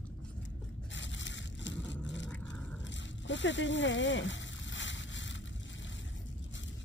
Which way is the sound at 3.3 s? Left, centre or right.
Left.